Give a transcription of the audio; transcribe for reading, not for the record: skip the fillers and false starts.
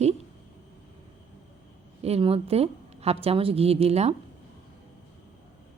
এর মধ্যে হাফ চামচ ঘি দিলাম।